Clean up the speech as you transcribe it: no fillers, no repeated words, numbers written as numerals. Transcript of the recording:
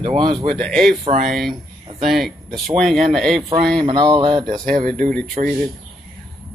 The ones with the A-frame, I think the swing and the A-frame and all that, that's heavy duty treated.